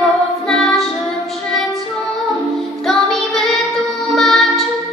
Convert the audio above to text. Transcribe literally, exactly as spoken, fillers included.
W naszym życiu, kto mi wytłumaczy?